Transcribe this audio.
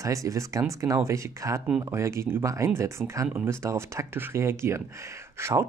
Heißt, ihr wisst ganz genau, welche Karten euer Gegenüber einsetzen kann und müsst darauf taktisch reagieren. Schaut